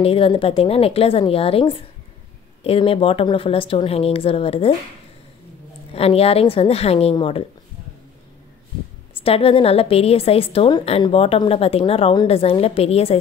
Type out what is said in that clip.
இது வந்து பார்த்திங்கன்னா necklace and earrings. இதுவுமே பாட்டமில் ஃபுல்லாக ஸ்டோன் ஹேங்கிங்ஸோடு வருது. அண்ட் இயரிங்ஸ் வந்து hanging model. Stud வந்து நல்ல பெரிய size stone and பாட்டமில் பார்த்தீங்கன்னா ரவுண்ட் டிசைனில் பெரிய சைஸ்.